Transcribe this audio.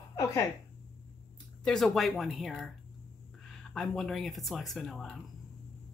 Okay, there's a white one here. I'm wondering if it's Luxe Vanilla.